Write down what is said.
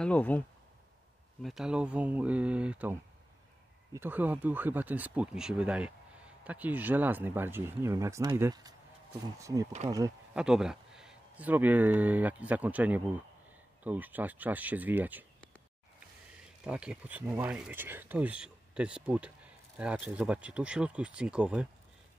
Metalową tą. I to chyba był ten spód, mi się wydaje. Taki żelazny bardziej. Nie wiem, jak znajdę, to wam w sumie pokażę. A dobra, zrobię jakieś zakończenie, bo to już czas się zwijać. Takie podsumowanie, wiecie. To jest ten spód raczej. Zobaczcie, tu w środku jest cynkowe.